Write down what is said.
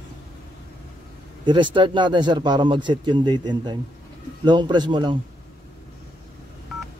I-restart natin, sir, para mag-set yung date and time. Long press mo lang.